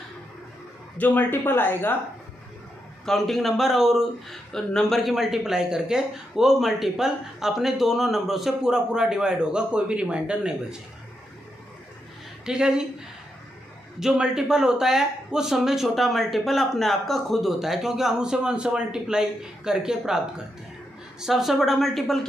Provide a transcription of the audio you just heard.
जो मल्टीपल आएगा counting number और नंबर की मल्टीप्लाई करके, वो मल्टीपल अपने दोनों नंबरों से पूरा पूरा डिवाइड होगा, कोई भी रिमाइंडर नहीं बचेगा। ठीक है जी। जो मल्टीपल होता है वो सब में छोटा मल्टीपल अपने आप का खुद होता है, क्योंकि हम उसे 1 से मल्टीप्लाई करके प्राप्त करते हैं। सबसे बड़ा मल्टीपल।